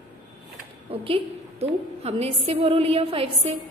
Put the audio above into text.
Okay, तो हमने इससे बोरो लिया 5 से।